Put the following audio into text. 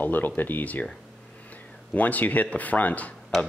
a little bit easier. Once you hit the front of